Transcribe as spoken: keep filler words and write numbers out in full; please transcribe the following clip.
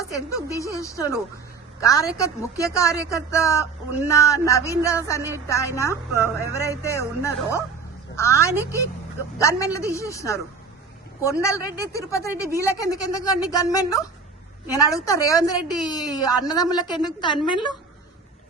ఎందుకు తీసేసినారు? కార్యకర్త, ముఖ్య కార్యకర్త ఉన్న నవీన్ రాజ్ అనే ఆయన ఎవరైతే ఉన్నారో ఆయనకి గన్మెన్లు తీసేసినారు. కొండల రెడ్డి, తిరుపతి రెడ్డి వీళ్ళకి ఎందుకు ఎందుకు అండి గన్మెన్లు? నేను అడుగుతా, రేవంత్ రెడ్డి అన్నదమ్ములకి ఎందుకు గన్మెన్లు?